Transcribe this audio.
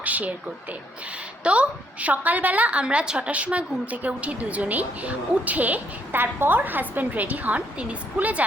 Share করতে। তো সকালবেলা আমরা 6টার সময় ঘুম থেকে উঠি দুজনেই। উঠে তারপর হাজব্যান্ড রেডি হন, তিনি স্কুলে।